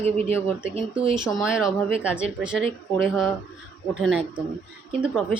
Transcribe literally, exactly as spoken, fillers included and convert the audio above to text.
Video করতে, কিন্তু এই সময়ের অভাবে, কাজের প্রেশারে করে হওয়া ওঠে না একদমই। কিন্তু প্রফেশনাল।